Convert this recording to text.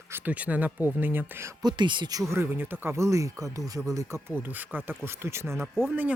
Штучне наповнення. По 1000 гривень така велика, дуже велика подушка, також штучне наповнення.